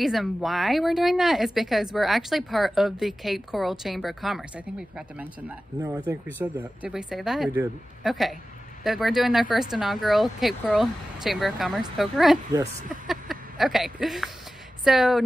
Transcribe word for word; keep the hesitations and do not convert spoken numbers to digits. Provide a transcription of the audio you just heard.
Reason why we're doing that is because we're actually part of the Cape Coral Chamber of Commerce. I think we forgot to mention that. No, I think we said that. Did we say that? We did. Okay. That we're doing their first inaugural Cape Coral Chamber of Commerce poker run? Yes. Okay. So